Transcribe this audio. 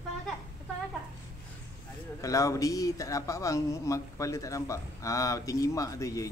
Cepat kakak, cepat kakak. Kalau berdiri tak nampak bang, kepala tak nampak. Ah, tinggi mak tu je.